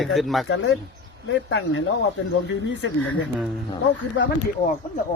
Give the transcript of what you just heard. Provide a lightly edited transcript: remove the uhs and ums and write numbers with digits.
ขึ้นมา ก็เลยตั้งให้เราว่าเป็นหลวงพี่มีเส้นเลย เราคิดว่ามันสิออกมันก็ออก